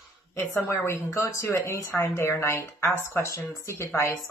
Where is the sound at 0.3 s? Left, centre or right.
Left.